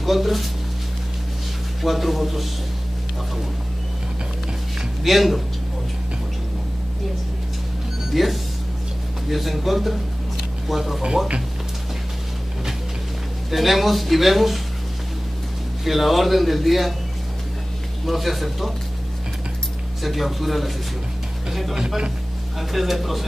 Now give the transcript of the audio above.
Contra, 4 votos a favor. Viendo. 10 en contra, 4 a favor. Tenemos y vemos que la orden del día no se aceptó. Se clausura la sesión. Presidente municipal, antes de proceder.